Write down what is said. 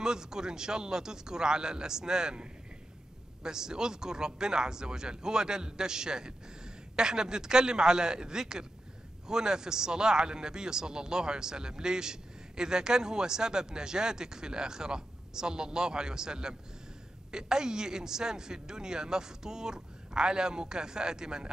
اذكر إن شاء الله تذكر على الأسنان، بس اذكر ربنا عز وجل. هو ده الشاهد. إحنا بنتكلم على ذكر هنا في الصلاة على النبي صلى الله عليه وسلم. ليش؟ إذا كان هو سبب نجاتك في الآخرة صلى الله عليه وسلم، أي إنسان في الدنيا مفطور على مكافأة من.